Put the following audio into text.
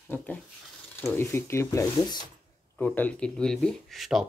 Okay, so if you clip like this, total kit will be stopped.